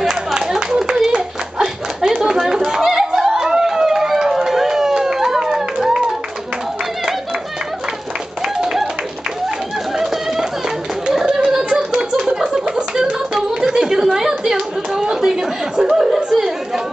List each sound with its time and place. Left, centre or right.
0.1 s clapping: centre
8.5 s clapping: centre
9.9 s a sound: centre
16.3 s chatter: centre